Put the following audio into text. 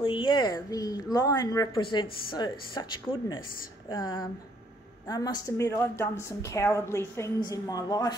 Yeah, the lion represents such goodness. I must admit, I've done some cowardly things in my life.